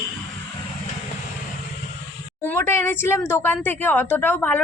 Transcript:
মোমোটা এনেছিলাম দোকান থেকে, অতটাও ভালো।